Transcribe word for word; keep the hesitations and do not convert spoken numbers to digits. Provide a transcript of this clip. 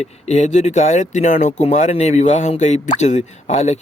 ഏതൊരു കാര്യത്തിനാണോ കുമാരനെ വിവാഹം കഴിപ്പിച്ചത്, ആ.